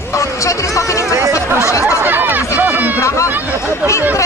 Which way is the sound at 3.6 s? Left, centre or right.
Left.